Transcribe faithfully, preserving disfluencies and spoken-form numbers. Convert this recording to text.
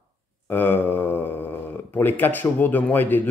Euh, pour les quatre chevaux de moi et des deux.